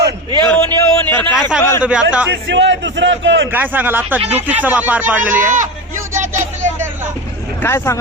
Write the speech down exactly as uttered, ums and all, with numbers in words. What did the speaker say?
येऊन येऊन तर काय सांगाल तुम्ही आता? शिवाय दुसरा कोण? काय सांगाल, आता नुकतीच सभा पार पाडलेली आहे, काय सांगाल?